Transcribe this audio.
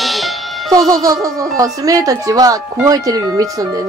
そうそうそうそうそう。スミレたちは怖いテレビを見てたんだよね。